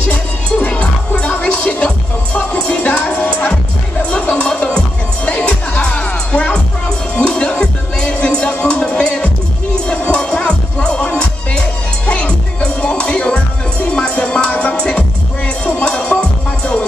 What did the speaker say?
Chest. Take off with all this shit, don't give a fuck if he dies. I been trained to look a motherfucking snake in the eyes. Where I'm from, we duck at the leads and duck from the beds. Two keys and 4 pounds to throw under the bed. Hate niggas won't be around to see my demise. I'm Texas bred, so motherfucker, my dough is.